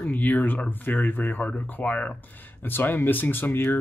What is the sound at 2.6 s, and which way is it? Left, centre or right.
Speech, left.